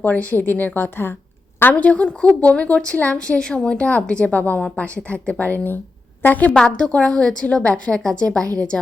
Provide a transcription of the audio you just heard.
পড়ে সেই দিনের কথা। আমি যখন খুব বমি করছিলাম সেই সময়টা আবরিজের বাবা আমার পাশে থাকতে পারেনি। তাকে বাধ্য করা হয়েছিল ব্যবসার কাজে বাইরে যাওয়া।